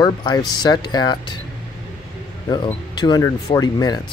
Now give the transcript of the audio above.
I've set at 240 minutes.